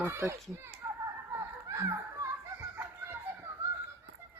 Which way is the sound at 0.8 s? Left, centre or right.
Right.